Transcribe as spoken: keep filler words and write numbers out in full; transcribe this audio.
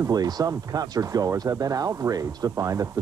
Some concert goers have been outraged to find that the